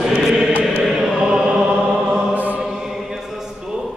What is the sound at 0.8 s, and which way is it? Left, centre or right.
Choir, centre.